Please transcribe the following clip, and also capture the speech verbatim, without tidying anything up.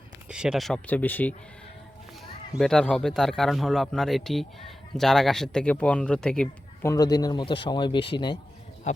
সেটা সবচেয়ে বেশি বেটার হবে। তার কারণ হলো আপনার এটি জারা ঘাসের থেকে পনেরো থেকে পনেরো দিনের মতো সময় বেশি নেয়।